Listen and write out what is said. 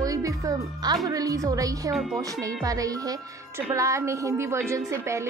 कोई भी फिल्म अब रिलीज हो रही है और पहुंच नहीं पा रही है। RRR ने हिंदी वर्जन से पहले।